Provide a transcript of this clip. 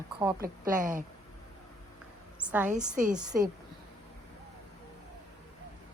คอแปลกๆ ไซส์ 40